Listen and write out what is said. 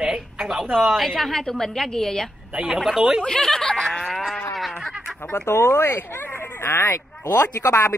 Để ăn lẩu thôi. Ê, sao hai tụi mình ra ghìa vậy? Tại vì không có túi. À, không có túi. À, ủa chỉ có 30.